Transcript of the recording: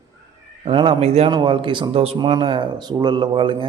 அதனால் அமைதியான வாழ்க்கை, சந்தோஷமான சூழலில் வாழுங்க.